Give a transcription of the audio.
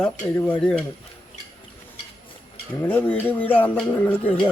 പരിപാടിയാണ്. നിങ്ങളുടെ വീട് വീടാകുമ്പോൾ നിങ്ങൾ കയറി.